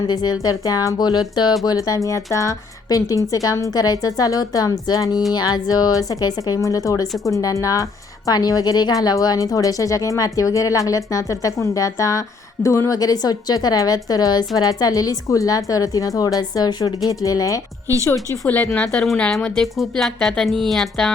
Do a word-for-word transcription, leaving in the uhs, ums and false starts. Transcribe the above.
दिसेल. तर त्या बोलत बोलत आम्ही आता पेंटिंगचं काम करायचं चालू होतं आमचं. आणि आज सकाळी सकाळी म्हणलं थोडंसं कुंडांना पाणी वगैरे घालावं आणि थोड्याशा ज्या काही माती वगैरे लागल्यात ना, तर त्या कुंड्या आता धुवून वगैरे स्वच्छ कराव्यात. तर स्वरा चाललेली स्कूलला, तर तिनं थोडंसं शूट घेतलेलं आहे. ही शोची फुलं आहेत ना, तर उन्हाळ्यामध्ये खूप लागतात आणि आता.